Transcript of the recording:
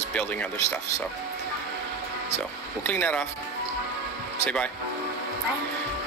Building other stuff. So we'll clean that off. Say bye. Bye.